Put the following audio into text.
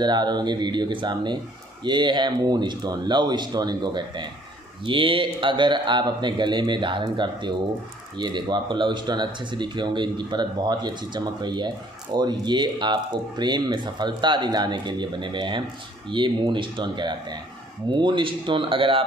आ रहे होंगे वीडियो के सामने। ये है moon stone, love stone इनको कहते हैं। ये अगर आप अपने गले में धारण करते हो, ये देखो आपको लव स्टोन अच्छे से दिख रहे होंगे, इनकी परत बहुत ही अच्छी चमक रही है और ये आपको प्रेम में सफलता दिलाने के लिए बने हुए हैं। ये मून स्टोन कहलाते हैं। मून स्टोन अगर आप